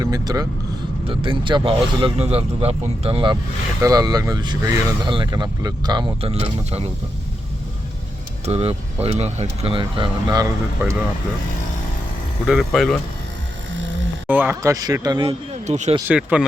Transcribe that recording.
मित्र, तर त्यांच्या भावाचं लग्न झालं, तर आपण त्यांना भेटायला आलो. लग्ना दिवशी काही येणं झालं नाही, कारण आपलं काम होतं आणि लग्न चालू होतं. तर पहिलवान आहेत का नाही काय, नाराज आहेत पहिलवान आपल्यावर. कुठे रे पहिलवान? हो, आकाश शेठ आणि तुषार शेठ पण.